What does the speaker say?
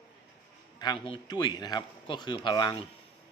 ทางฮวงจุ้ยนะครับ ก็คือพลัง